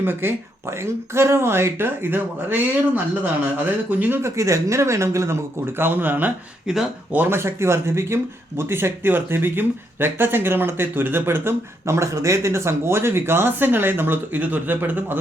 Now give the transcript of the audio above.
ഒക്കെ ഭയങ്കരമായിട്ട് ഇത് വളരെയേറെ നല്ലതാണ്. അതായത് കുഞ്ഞുങ്ങൾക്കൊക്കെ ഇത് എങ്ങനെ വേണമെങ്കിലും നമുക്ക് കൊടുക്കാവുന്നതാണ്. ഇത് ഓർമ്മശക്തി വർദ്ധിപ്പിക്കും, ബുദ്ധിശക്തി വർദ്ധിപ്പിക്കും, രക്തചംക്രമണത്തെ ത്വരിതപ്പെടുത്തും, നമ്മുടെ ഹൃദയത്തിൻ്റെ സങ്കോച വികാസങ്ങളെ നമ്മൾ ഇത് ത്വരിതപ്പെടുത്തും.